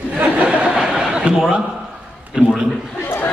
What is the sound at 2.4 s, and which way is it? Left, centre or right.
Speech, centre.